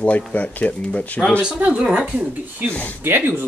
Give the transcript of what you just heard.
Liked that kitten, but she just... Sometimes little runt can get huge. Gabby was.